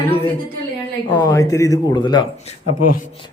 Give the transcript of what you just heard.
ആ ഇത്തിരി ഇത് കൂടുതലാണ്. അപ്പോൾ.